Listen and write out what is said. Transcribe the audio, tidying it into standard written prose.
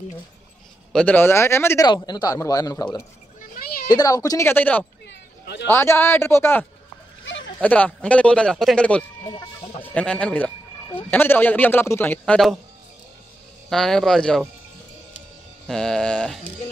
इधर आओ अहमद, इधर आओ, इन्हों धार मरवाया, मैनू फड़ाओ इधर। इधर आओ, कुछ नहीं कहता, इधर आओ। आ जा डरपोका, इधर आ, अंकल कोल बैठ जा, उत्थे अंकल कोल। इधर अहमद इधर आओ, अभी अंकल आपको दूध पिलाएंगे। आ जाओ, हाँ पास जाओ।